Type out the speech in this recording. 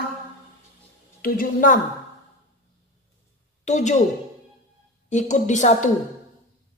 76. 7 ikut di 1.